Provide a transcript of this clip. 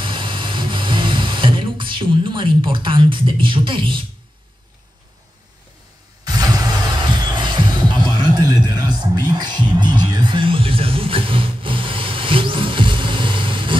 De lux și un număr important de bijuterii. Aparatele de ras Bic și DGFM îți aduc.